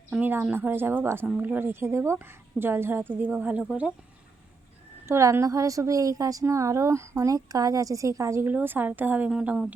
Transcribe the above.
আমি রান্নাঘরে যাব, বাসনগুলো রেখে দেবো, জল ঝরাতে দিব ভালো করে। তো রান্নাঘরে শুধু এই কাজ না, আরও অনেক কাজ আছে, সেই কাজগুলোও সারতে হবে মোটামুটি।